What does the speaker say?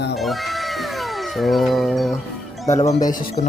Ako. So, dalawang beses ko na.